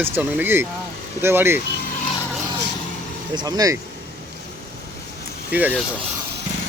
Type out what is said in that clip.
এসছে অনেক নাকি? কোথায় বাড়ি? এই সামনেই? ঠিক আছে, এসো।